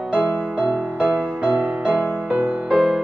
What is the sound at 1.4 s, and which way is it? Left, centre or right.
Music, right.